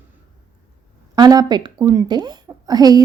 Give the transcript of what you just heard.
అలా పెట్టుకుంటే హెయిర్.